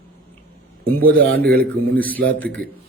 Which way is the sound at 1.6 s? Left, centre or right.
Centre.